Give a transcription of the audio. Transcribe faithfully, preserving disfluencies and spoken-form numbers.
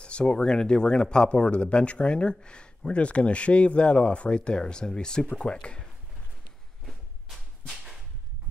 So what we're gonna do, we're gonna pop over to the bench grinder. We're just gonna shave that off right there. It's gonna be super quick.